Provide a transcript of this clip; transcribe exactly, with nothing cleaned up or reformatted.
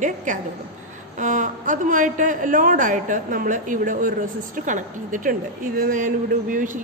കാഥോഡും. അതുമായിട്ട് ലോഡായിട്ട് നമ്മൾ ഇവിടെ ഒരു റെസിസ്റ്റർ കണക്ട് ചെയ്തിട്ടുണ്ട്. ഇത് ഞാനിവിടെ ഉപയോഗിച്ചിരിക്കുന്നത്.